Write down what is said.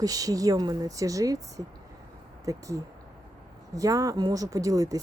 Ще є в мене ці живці такі, я можу поділитися.